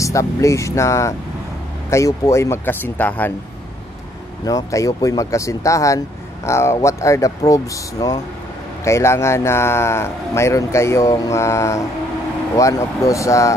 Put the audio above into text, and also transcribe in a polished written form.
Establish na kayo po ay magkasintahan, no? Kayo po ay magkasintahan. What are the probes, no? Kailangan na mayroon kayong one of those.